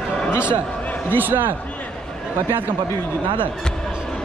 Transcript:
Иди сюда, иди сюда. По пяткам побью, надо?